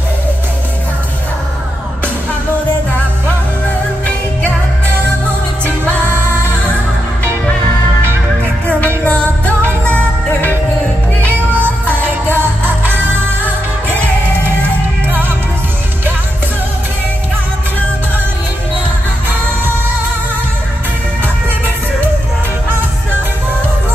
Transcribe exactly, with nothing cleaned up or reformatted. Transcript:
아무 대답 없는 네가 너무 밉지만 가끔은 너도 나를 그리워할까. Yeah. 너무 시간 속에 갇혀버린 나 앞을 볼 수가 없어.